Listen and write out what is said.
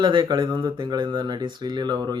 ಅಲ್ಲದೆ ಕಳೆದೊಂದು ತಿಂಗಳಿಂದ ನಟಿ ಶ್ರೀಲೀಲಾ ಅವರು.